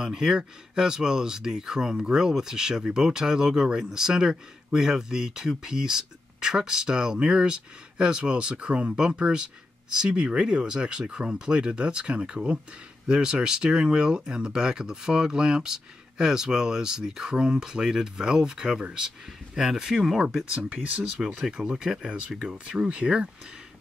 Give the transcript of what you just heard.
On here, as well as the chrome grille with the Chevy bowtie logo right in the center. We have the two-piece truck style mirrors, as well as the chrome bumpers. CB radio is actually chrome plated. That's kind of cool. There's our steering wheel and the back of the fog lamps, as well as the chrome plated valve covers. And a few more bits and pieces we'll take a look at as we go through here.